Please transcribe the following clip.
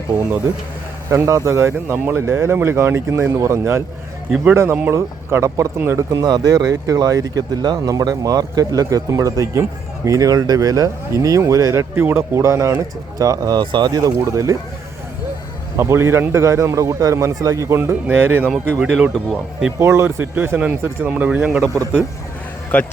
പോകുന്നത്. രണ്ടാമത്തെ കാര്യം, നമ്മൾ ലേലം വിളി കാണിക്കുന്നതെന്ന് പറഞ്ഞാൽ ഇവിടെ നമ്മൾ കടപ്പുറത്ത് നിന്ന് എടുക്കുന്ന അതേ റേറ്റുകളായിരിക്കത്തില്ല നമ്മുടെ മാർക്കറ്റിലൊക്കെ എത്തുമ്പോഴത്തേക്കും. മീനുകളുടെ വില ഇനിയും ഒരു ഇരട്ടി കൂടെ കൂടാനാണ് സാധ്യത കൂടുതൽ. അപ്പോൾ ഈ രണ്ട് കാര്യം നമ്മുടെ കൂട്ടുകാർ മനസ്സിലാക്കിക്കൊണ്ട് നേരെ നമുക്ക് വീഡിയോയിലോട്ട് പോവാം. ഇപ്പോൾ ഉള്ള ഒരു സിറ്റുവേഷൻ അനുസരിച്ച് നമ്മുടെ വിഴിഞ്ഞം കടപ്പുറത്ത്.